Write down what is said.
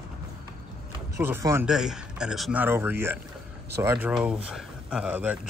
This was a fun day, and it's not over yet. So I drove that.